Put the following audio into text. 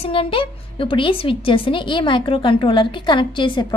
అంటే ఇప్పుడు ఈ స్విచ్చెస్ని ఈ మైక్రో కంట్రోలర్కి కనెక్ట్ చేసే.